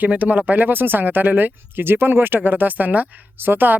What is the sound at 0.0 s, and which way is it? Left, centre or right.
Speech, right.